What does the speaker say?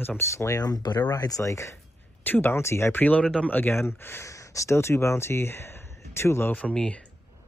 I'm slammed, but it rides like too bouncy. I preloaded them again. Still too bouncy, too low for me.